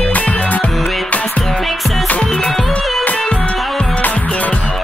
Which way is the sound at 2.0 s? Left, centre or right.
Left.